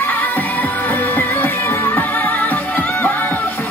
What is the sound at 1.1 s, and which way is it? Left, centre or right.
Music, left.